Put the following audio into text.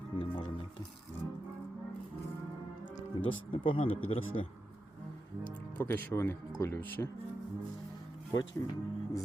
Не можу знайти. Досить непогано підросли. Поки що вони колючі. Потім.